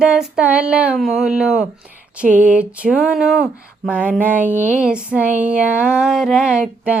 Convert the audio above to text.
స్థలములో చేర్చును మన యేసయ్య రక్త.